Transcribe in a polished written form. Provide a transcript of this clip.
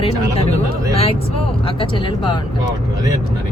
చాలా మంది ఉన్నారు, అదే. మాక్సిమం అక్క చెల్లెలు బాగుంటారు. బాగుంటారు, అదే అంటున్నాను.